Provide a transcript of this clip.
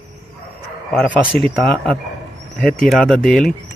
Para facilitar a retirada dele.